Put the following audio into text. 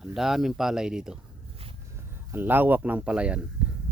Ang daming palay dito. Ang lawak ng palayan.